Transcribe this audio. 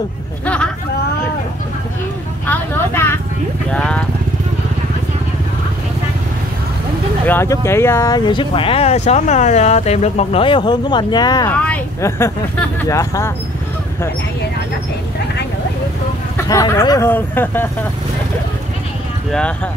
Nữa ta. Dạ. Rồi chúc chị nhiều sức khỏe, sớm tìm được một nửa yêu thương của mình nha. Rồi. Dạ. Hai nửa yêu thương. Dạ.